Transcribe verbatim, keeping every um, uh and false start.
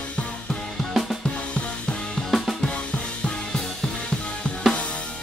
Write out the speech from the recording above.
(no speech)